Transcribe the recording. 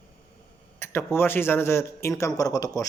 একটা প্রবাসী জানে যে ইনকাম করা কত কষ্ট।